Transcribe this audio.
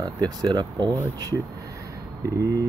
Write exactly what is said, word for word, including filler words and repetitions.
Terceira ponte e.